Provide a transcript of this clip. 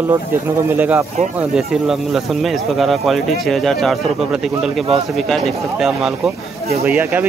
लोट देखने को मिलेगा आपको देसी लहसुन में। इस प्रकार का क्वालिटी 6400 रुपये प्रति क्विंटल के भाव से बिका है। देख सकते हैं आप माल को। ये भैया क्या।